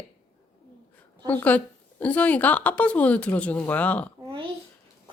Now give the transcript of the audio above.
그러니까 은성이가 아빠 소원을 들어주는 거야. 어이.